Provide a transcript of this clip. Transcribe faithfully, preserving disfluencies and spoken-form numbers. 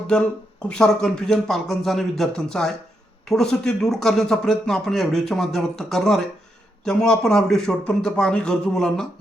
बद्दल खूप सारं कन्फ्युजन पालकांचा आणि विद्यार्थ्यांचा आहे. थोडंसं ते दूर करण्याचा प्रयत्न आपण या व्हिडिओच्या माध्यमातून करणार आहे. त्यामुळं आपण हा व्हिडिओ शेवटपर्यंत पहा आणि गरजू मुलांना.